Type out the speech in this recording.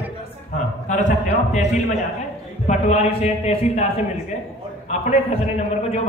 हाँ, कर सकते हो आप। तहसील में जाके पटवारी से, तहसीलदार से मिलके अपने खसरे नंबर को जो।